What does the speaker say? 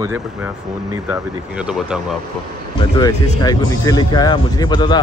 मुझे, बट मेरा फ़ोन नहीं था, अभी देखेंगे तो बताऊंगा आपको। मैं तो ऐसे स्काई को नीचे लेके आया, मुझे नहीं पता था।